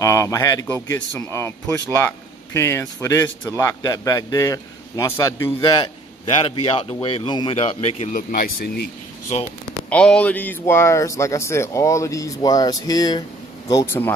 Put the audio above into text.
I had to go get some push lock pins for this to lock that back there. Once I do that, that'll be out the way, loom it up, make it look nice and neat. So all of these wires, like I said, all of these wires here go to my